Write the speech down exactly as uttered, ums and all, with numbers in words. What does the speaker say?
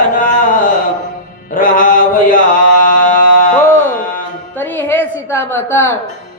राहावया. हो, तरी हे सीता माता.